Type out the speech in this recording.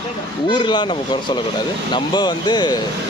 ஊரெலாம் நம்ம குறை சொல்லக்கூடாது. நம்ம வந்து.